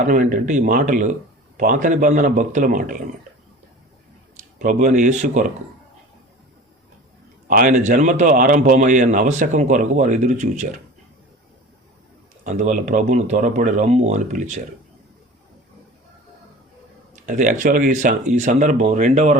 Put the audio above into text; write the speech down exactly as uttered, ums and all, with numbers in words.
కారణం ఏంటంటే ఈ మాటలు పాత నిబంధన భక్తుల మాటలు అన్నమాట. ప్రభు అయిన యేసు కొరకు, ఆయన జన్మతో ఆరంభమయ్యే నవశకం కొరకు వారు ఎదురు చూచారు. అందువల్ల ప్రభును త్వరపడి రమ్ము అని పిలిచారు. అయితే యాక్చువల్గా ఈ స ఈ సందర్భం రెండవ.